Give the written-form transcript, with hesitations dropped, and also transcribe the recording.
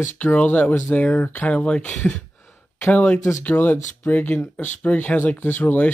This girl that was there, kind of like this girl that Sprig has like this relationship.